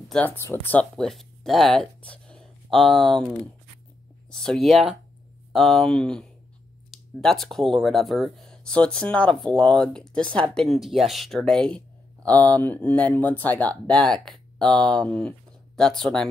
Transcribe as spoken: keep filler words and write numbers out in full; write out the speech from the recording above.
That's what's up with that. Um, so yeah, um, that's cool or whatever. So it's not a vlog. This happened yesterday. Um, and then once I got back, um, that's when I